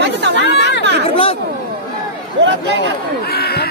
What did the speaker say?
Kiper blok. Bola tengah.